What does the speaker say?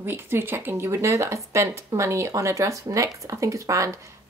Week 3 check-in, you would know that I spent money on a dress from Next. I think it's around